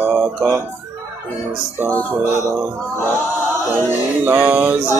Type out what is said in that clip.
Astaghfirullah.